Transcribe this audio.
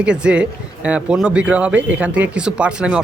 থেকে যে পণ্য বিক্রয় হবে এখান থেকে কিছু পার্সেন্ট আমি।